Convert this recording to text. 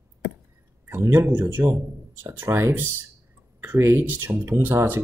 병렬 구조죠. 자, drives, creates 전부 동사.